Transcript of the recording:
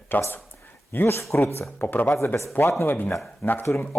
czasu. Już wkrótce poprowadzę bezpłatny webinar, na którym